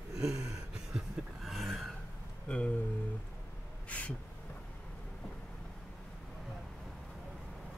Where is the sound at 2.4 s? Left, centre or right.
Centre.